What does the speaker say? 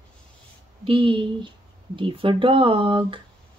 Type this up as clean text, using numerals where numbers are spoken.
D. D for dog.